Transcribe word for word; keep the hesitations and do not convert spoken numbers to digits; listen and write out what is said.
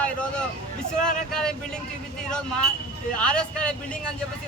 ఈరోజు Viswanarayana college building చూపించి ఈరోజు మా RS college building అని చెప్పేసి.